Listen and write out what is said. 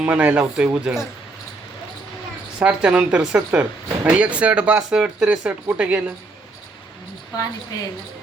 म्हणायला लावतोय उजळ. 60च्या नंतर 70 आणि 61, 62, 63 कुठे गेलं? पाणी प्यायला.